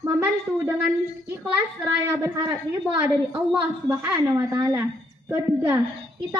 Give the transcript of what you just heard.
Membantu dengan ikhlas seraya berharap ridha dari Allah Subhanahu wa taala. Ketiga, kita